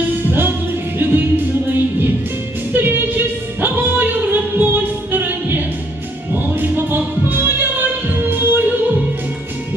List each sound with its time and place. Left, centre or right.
0.3 s music: right
2.7 s music: right